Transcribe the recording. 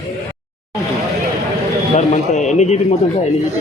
Sir, మన ఎన్ని GP మొత్తం సార్? ఎన్ని జీపీ?